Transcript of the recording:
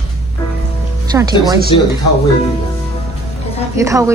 这样挺温馨。只有一套卫浴的。一套卫。